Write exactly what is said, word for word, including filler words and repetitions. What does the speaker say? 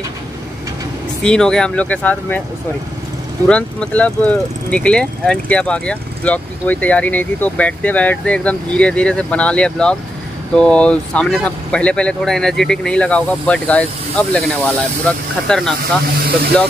Scene हो गया हम लोग के साथ। मैं सॉरी तुरंत मतलब निकले एंड कैब आ गया। ब्लॉग की कोई तैयारी नहीं थी तो बैठते बैठते एकदम धीरे धीरे से बना लिया ब्लॉग। तो सामने सब पहले पहले थोड़ा एनर्जेटिक नहीं लगा होगा, बट गाइस अब लगने वाला है पूरा खतरनाक सा। तो ब्लॉग।